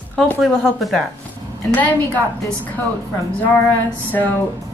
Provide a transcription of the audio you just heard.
Hopefully will help with that. And then we got this coat from Zara. So